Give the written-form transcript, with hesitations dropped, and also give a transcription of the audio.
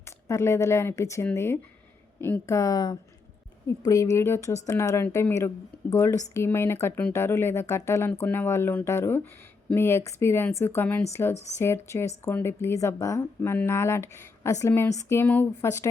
పర్లేదులే అనిపించింది. ఇంకా ఇప్పుడు ఈ వీడియో చూస్తున్నారంటే మీరు గోల్డ్ స్కీమ్ అయినా కట్టుంటారు, లేదా కట్టాలనుకున్న వాళ్ళు ఉంటారు. మీ ఎక్స్పీరియన్స్ కామెంట్స్లో షేర్ చేసుకోండి ప్లీజ్ అబ్బా. మన నాలాంటి అసలు మేము స్కీము ఫస్ట్.